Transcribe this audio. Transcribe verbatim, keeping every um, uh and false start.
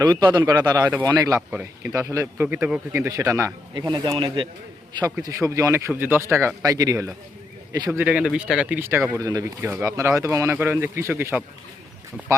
উৎপাদন করে তারা হয়তো অনেক লাভ করে, কিন্তু আসলে প্রকৃতপক্ষে কিন্তু সেটা না। এখানে যেমন এই যে সব কিছু সবজি, অনেক সবজি দশ টাকা পাইকারি হলো, এই সবজিটা কিন্তু বিশ টাকা তিরিশ টাকা পর্যন্ত বিক্রি হবে। আপনারা হয়তো বা মনে করেন যে কৃষকই সব।